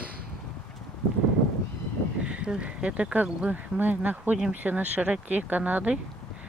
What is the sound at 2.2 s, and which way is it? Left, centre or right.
Speech, centre.